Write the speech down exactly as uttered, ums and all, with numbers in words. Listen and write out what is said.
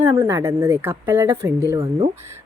നമ്മൾ നടന്നത് കപ്പലയുടെ ഫ്രണ്ടിൽ വന്നു.